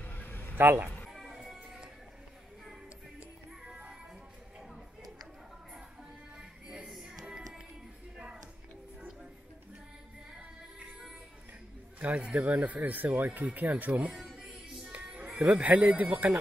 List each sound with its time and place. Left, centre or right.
0.0 s a sound: left
0.6 s speech: right
1.0 s music: centre
3.6 s music: centre
6.3 s music: centre
12.3 s speech: right
14.5 s music: right
15.4 s speech: right